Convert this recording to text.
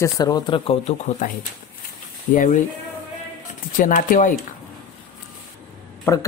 सर्वत्र कौतुक होत आहेत. यावेळी तिचे नातेवाईक.